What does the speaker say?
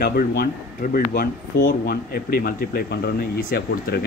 11 111 4 1 எப்படி மல்டிப்ளை பண்ணுறோன்னு ஈஸியாக கொடுத்துருக்கேன்.